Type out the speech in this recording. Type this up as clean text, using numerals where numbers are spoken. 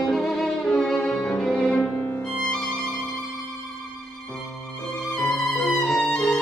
(no speech)